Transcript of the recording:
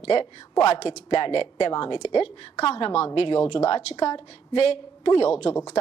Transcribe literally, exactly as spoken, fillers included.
Bu arketiplerle devam edilir. Kahraman bir yolculuğa çıkar ve bu yolculukta